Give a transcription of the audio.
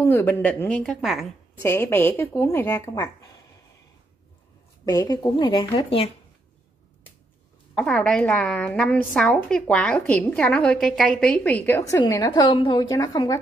Người Bình Định nghe các bạn. Sẽ bẻ cái cuốn này ra các bạn. Bẻ cái cuốn này ra hết nha. Bỏ vào đây là 5-6 cái quả ớt hiểm cho nó hơi cay cay tí, vì cái ớt sừng này nó thơm thôi chứ nó không có.